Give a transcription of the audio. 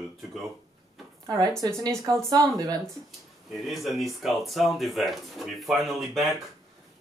To go. All right, so it's an East Cult Sound event. It is an East Cult Sound event. We're finally back.